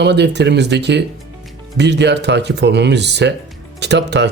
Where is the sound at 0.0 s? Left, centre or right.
Right.